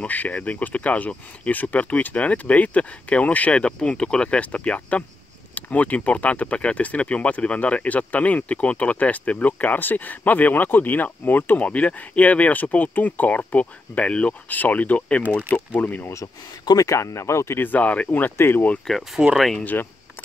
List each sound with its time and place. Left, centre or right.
0.0 s speech: left
11.6 s speech: left
15.7 s speech: left
16.8 s speech: left
17.6 s speech: left
18.1 s speech: left
18.9 s speech: centre
19.6 s speech: left